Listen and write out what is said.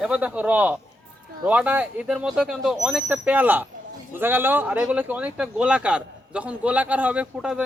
এবার দেখো রটা এদের মতো কিন্তু অনেকটা পেয়ালা, বোঝা গেল? আর এগুলো কি অনেকটা গোলাকার, যখন গোলাকার হবে ফুটা।